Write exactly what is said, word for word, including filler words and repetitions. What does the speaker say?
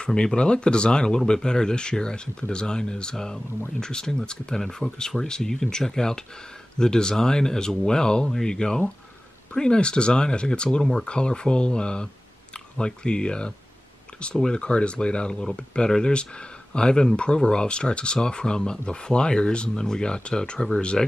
For me, but I like the design a little bit better this year. I think the design is uh, a little more interesting. Let's get that in focus for you so you can check out the design as well. There you go. Pretty nice design. I think it's a little more colorful. Uh, I like the uh, just the way the card is laid out a little bit better. There's Ivan Provorov starts us off from the Flyers, and then we got uh, Trevor Zegras.